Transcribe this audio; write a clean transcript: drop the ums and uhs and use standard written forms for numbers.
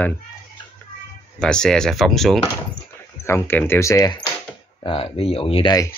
Và xe sẽ phóng xuống, không kèm theo xe. Rồi, ví dụ như đây.